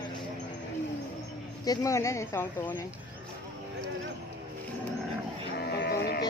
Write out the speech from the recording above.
70,000ได้ในสองตัวนี่ สองตัวนี้